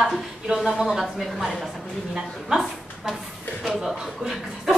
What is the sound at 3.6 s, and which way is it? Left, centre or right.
Speech, centre.